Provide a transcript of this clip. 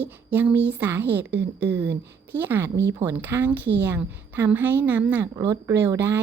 ยังมีสาเหตุอื่น ๆ ที่อาจมีผลข้างเคียงทำให้น้ำหนักลดเร็วได้